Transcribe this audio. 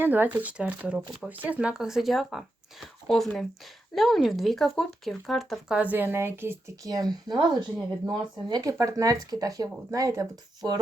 24 року по всіх знаках зодіака. Овни. Для овнів двійка кубків. Карта вказує на якісь такі налагодження відносин, як і партнерські, так і, знаєте, в